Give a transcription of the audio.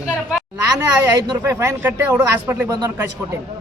ನಾನೇ 500 ರೂಪಾಯಿ ಫೈನ್ ಕಟ್ಟಿ ಹುಡುಗ ಹಾಸ್ಪಿಟ್ಲಿಗೆ ಬಂದವನು ಕಳ್ಸಿಕೊಟ್ಟೀನಿ.